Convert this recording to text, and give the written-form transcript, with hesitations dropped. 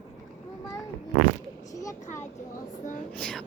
Bunları giyip çilek ağacı olsun.